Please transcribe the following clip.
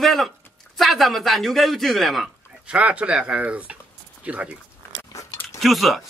饭了，咋咱们咋牛肝又进来嘛？吃出来还就他就。就是。